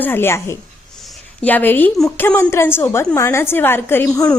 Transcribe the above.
झाले आहे. यावेळी मुख्यमंत्र्यांसोबत मानाचे वारकरी म्हणून.